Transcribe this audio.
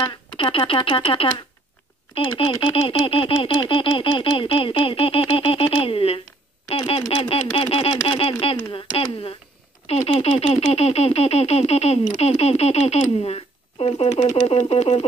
K K K K K K L L L L L L L L L L L L L L L M M M M M M M L L L L L L N N N N N N O O O O O O O.